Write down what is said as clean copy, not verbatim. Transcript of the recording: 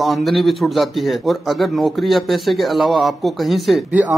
आमदनी भी छूट जाती है। और अगर नौकरी या पैसे के अलावा आपको कहीं से भी।